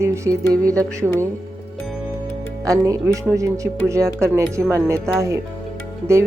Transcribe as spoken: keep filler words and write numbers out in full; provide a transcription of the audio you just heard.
दिवशी देवी लक्ष्मी आणि विष्णूजींची पूजा करण्याची मान्यता आहे. देवी.